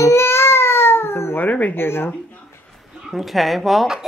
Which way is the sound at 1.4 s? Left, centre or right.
Left.